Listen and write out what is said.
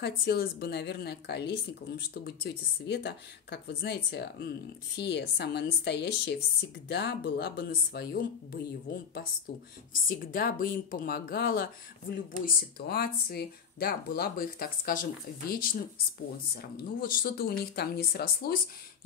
Хотелось бы, наверное, Колесниковым, чтобы тетя Света, как вот знаете, фея самая настоящая, всегда была бы на своем боевом посту, всегда бы им помогала в любой ситуации, да, была бы их, так скажем, вечным спонсором. Ну вот что-то у них там не срослось.